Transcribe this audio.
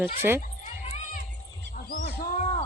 হচ্ছে।